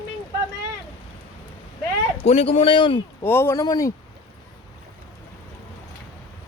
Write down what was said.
Ming pa, Mer! Ber! Kunin ko muna yun. Kawawa naman eh.